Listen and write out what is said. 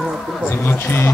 Za mladší.